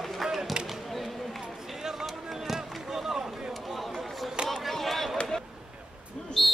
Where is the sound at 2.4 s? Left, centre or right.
Centre.